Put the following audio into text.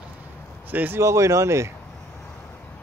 So you see what going on there?